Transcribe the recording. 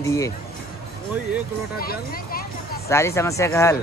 दिए। वही एक लोटा जल, सारी समस्या का हल।